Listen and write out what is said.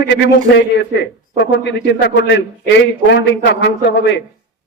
থেকে বিমুখ হয়ে গিয়েছে। তখন তিনি চিন্তা করলেন এই বন্ডিংটা ভাঙতে হবে।